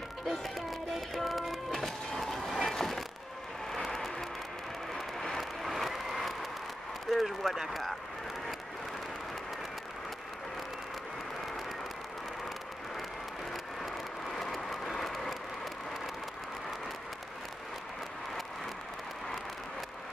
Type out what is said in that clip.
There's Wanaka.